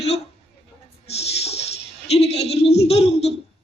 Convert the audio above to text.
எனக்கு அது ரொம்ப ரொம்ப.